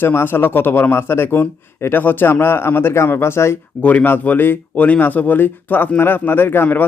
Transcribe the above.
মাশাআল্লাহ কত বড় মাছটা দেখুন। এটা হচ্ছে আমরা আমাদের গ্রামের ভাষায় গড়ি মাছ বলি, অলি মাছও বলি। তো আপনারা আপনাদের গ্রামের।